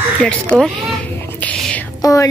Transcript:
Let's go. और।